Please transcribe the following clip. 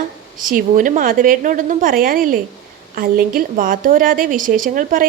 ശിവുവിന് മാധവേട്ടനോടൊന്നും പറയാനില്ലേ? അല്ലെങ്കിൽ വാത്തോരാതെ വിശേഷങ്ങൾ.